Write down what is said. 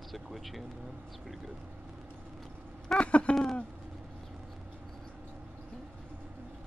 It's a glitchy in, man. It's pretty good.